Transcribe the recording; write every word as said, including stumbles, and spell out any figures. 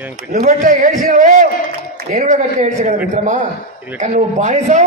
నువ్వెట్లా ఏడ్చినావో నేను కూడా గట్లా ఏడ్చా కదా మిత్రమా. కానీ నువ్వు బానిసావు.